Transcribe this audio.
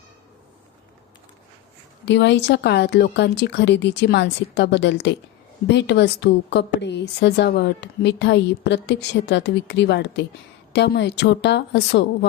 दिवाळीच्या काळात लोकांची खरेदीची मानसिकता बदलते. भेटवस्तू, कपडे, सजावट, मिठाई, प्रत्येक क्षेत्रात विक्री वाढते. त्यामुळे छोटा असो वा.